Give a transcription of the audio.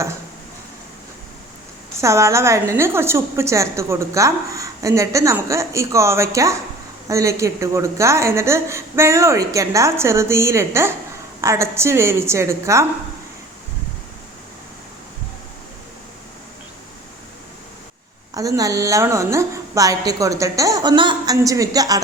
സവാള വഴണ്ടിന് കുറച്ച് ഉപ്പ് ചേർത്ത് കൊടുക്കാം. എന്നിട്ട് നമുക്ക് ഈ കോവയ്ക്ക അതിലേക്ക് ഇട്ട് കൊടുക്കുക. എന്നിട്ട് വെള്ളം ഒഴിക്കണ്ട, ചെറുതീയിലിട്ട് അടച്ച് വേവിച്ചെടുക്കാം. അത് നല്ലവണ്ണം ഒന്ന് വഴറ്റി കൊടുത്തിട്ട് ഒന്ന് 5 മിനിറ്റ്.